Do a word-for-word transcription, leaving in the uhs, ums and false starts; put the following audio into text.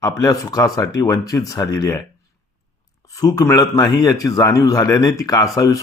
आपल्या सुखासाठी वंचित झालेली आहे. सुख मिळत नाही याची जाणीव झाल्याने ती कासावीस.